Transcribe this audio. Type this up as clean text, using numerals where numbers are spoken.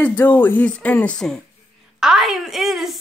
This dude, he's innocent. I am innocent.